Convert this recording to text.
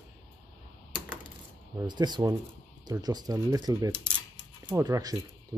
Whereas this one, they're just a little bit, oh, they're